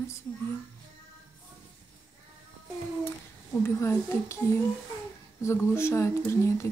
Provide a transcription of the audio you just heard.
Себе убивает такие, заглушает, вернее,